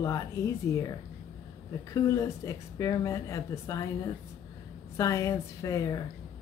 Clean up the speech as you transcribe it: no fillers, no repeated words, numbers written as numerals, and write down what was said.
Lot easier. The coolest experiment at the science fair.